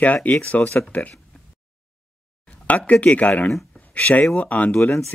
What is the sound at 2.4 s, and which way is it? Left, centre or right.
Speech, left.